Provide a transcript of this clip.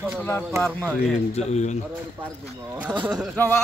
पार्कमा। उयो।